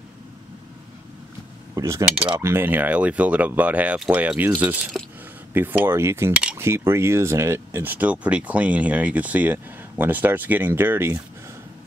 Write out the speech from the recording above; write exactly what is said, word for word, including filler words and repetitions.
We're just gonna drop them in here. I only filled it up about halfway. I've used this before. You can keep reusing it. It's still pretty clean here. You can see it. When it starts getting dirty,